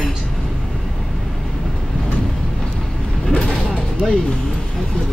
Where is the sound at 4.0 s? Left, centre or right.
Left.